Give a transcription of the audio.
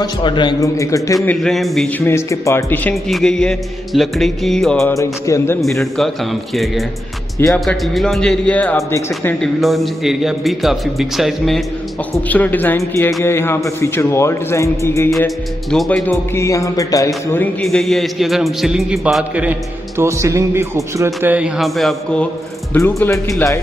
और drawing room इकट्ठे मिल रहे हैं। बीच में इसके पार्टीशन की गई है लकड़ी की और इसके अंदर मिरर का काम किया गया है। ये आपका TV lounge area है, आप देख सकते हैं TV lounge area भी काफ़ी बिग साइज में और खूबसूरत डिज़ाइन किया गया है। यहाँ पे feature wall design की गई है, 2x2 की यहाँ पे टाइल फ्लोरिंग की गई है। इसकी अगर हम सीलिंग की बात करें तो सीलिंग भी खूबसूरत है। यहाँ पे आपको ब्लू कलर की लाइट।